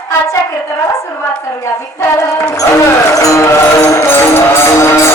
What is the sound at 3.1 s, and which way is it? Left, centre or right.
Music, left.